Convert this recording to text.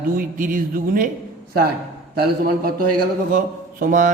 2 30 দুগুণে 60, তাহলে সমান কত হয়ে গেল দেখো, সমান।